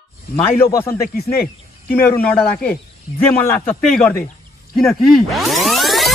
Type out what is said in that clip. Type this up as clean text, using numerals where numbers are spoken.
Milo बसन्त किस्ने तिमीहरू नडराके जे मन लाग्छ त्यही गर्दे, किनकि।